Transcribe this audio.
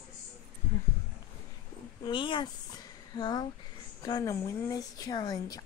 We are so gonna win this challenge.